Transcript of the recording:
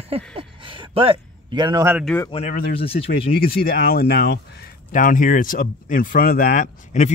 But you got to know how to do it whenever there's a situation. You can see the island now down here. It's in front of that. And if you